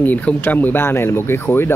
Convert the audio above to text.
2013 này là một cái khối động.